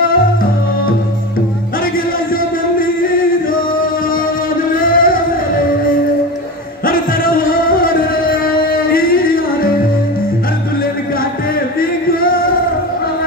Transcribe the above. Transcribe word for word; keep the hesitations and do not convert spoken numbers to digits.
अरे गेला। अरे। अरे। अरे। दुल्हन काटे।